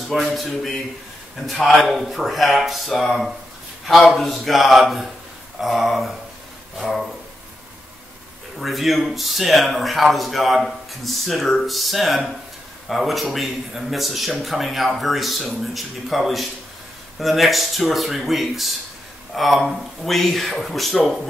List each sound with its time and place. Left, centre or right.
0.1 s speech: centre
8.5 s speech: centre